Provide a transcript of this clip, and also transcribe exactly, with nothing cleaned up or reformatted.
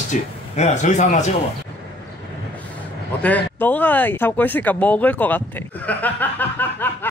야, 저기서 하나 찍어봐. 어때? 너가 잡고 있으니까 먹을 것 같아.